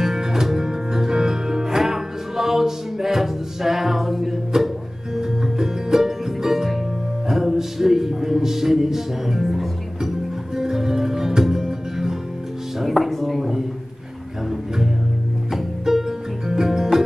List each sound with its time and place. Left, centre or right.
0.0 s music: centre
15.8 s music: centre